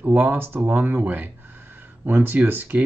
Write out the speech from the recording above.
lost along the way. Once you escape